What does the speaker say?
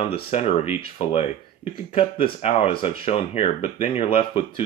The center of each fillet. You can cut this out as I've shown here, but then you're left with two